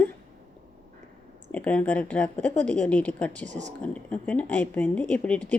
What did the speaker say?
ఎక్కడైనా కరెక్ట్ రాకపోతే కొద్దిగా నీట్గా కట్ చేసేసుకోండి. ఓకేనా, అయిపోయింది. ఇప్పుడు ఇటు.